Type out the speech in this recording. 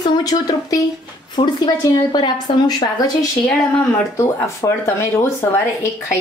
હું છું તૃપ્તિ, ફૂડ સેવા ચેનલ પર આપ સૌનું સ્વાગત છે. શિયાળામાં મળતું આ ફળ તમે રોજ સવારે એક ખાઈ